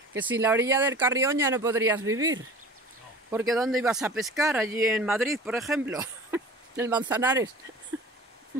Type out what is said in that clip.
Que sin la orilla del Carrión ya no podrías vivir. No. Porque ¿dónde ibas a pescar? Allí en Madrid, por ejemplo. En el Manzanares.